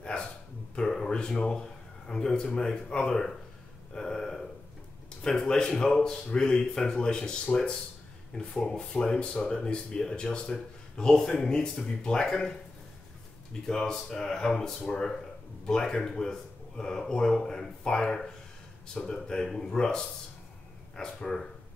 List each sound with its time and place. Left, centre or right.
0.7 s a man's voice: centre
3.9 s burping: centre
5.2 s speech: centre
8.4 s speech: centre